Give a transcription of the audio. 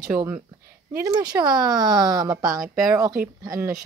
So, hindi naman siya mapangit, pero okay, ano siya.